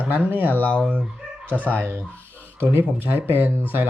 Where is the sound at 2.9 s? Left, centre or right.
Right.